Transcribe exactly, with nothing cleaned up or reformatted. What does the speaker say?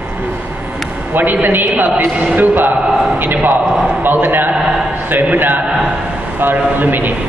What is the name of this stupa in Nepal? Boudhanath, Swayambhunath, or Lumbini?